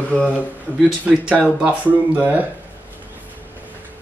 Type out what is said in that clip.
Have a beautifully tiled bathroom there.